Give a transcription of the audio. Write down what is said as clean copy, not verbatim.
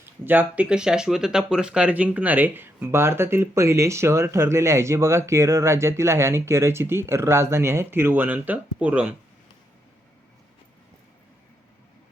जागतिक शाश्वतता पुरस्कार जिंकणारे भारतातील पहिले शहर ठरलेले आहे, जे बघा केरळ राज्यातील आहे आणि केरळची ती राजधानी आहे तिरुवनंतपुरम.